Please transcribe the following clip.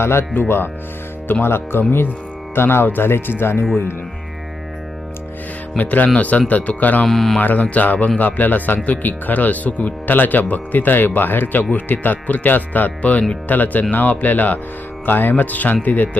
विठ्ठलात डुबा, तुम्हाला कमी तणाव झाल्याची जाणीव होईल. मित्रांनो, संत तुकाराम महाराजांचा अभंग आपल्याला सांगतो की खरं सुख विठ्ठलाच्या भक्तीत आहे. बाहेरच्या गोष्टी तात्पुरत्या असतात, पण विठ्ठलाचं नाव आपल्याला कायमच शांती देतं.